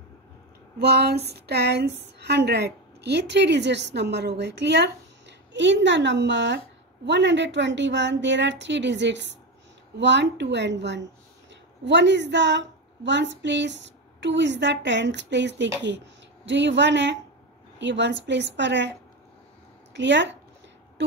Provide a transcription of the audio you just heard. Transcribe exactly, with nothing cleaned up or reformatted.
Ones, tens, hundred, ये three digits number हो गए। Clear? In the number one hundred twenty-one there are three digits, one, two and one. One is the ones place, two is the tens place. देखिए जो ये one है ये ones place पर है। Clear?